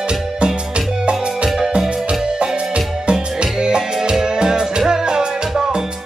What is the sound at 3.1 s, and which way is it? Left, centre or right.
Music, right.